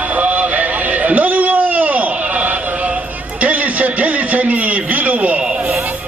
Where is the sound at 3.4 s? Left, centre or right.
Right.